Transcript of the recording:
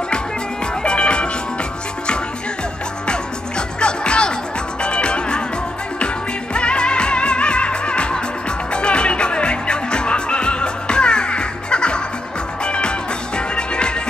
Go, go, go!